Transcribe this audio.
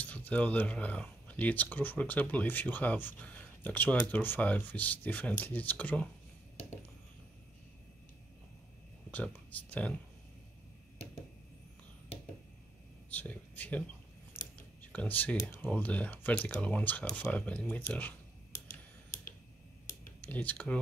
To the other lead screw, for example, if you have the actuator 5 is different lead screw, for example it's 10, save it here. You can see all the vertical ones have 5 mm lead screw.